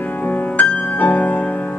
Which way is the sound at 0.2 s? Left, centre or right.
Left.